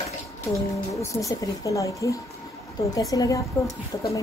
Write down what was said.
तो उसमें से ख़रीद कर लाई थी। तो कैसे लगे आपको तो कमेंट।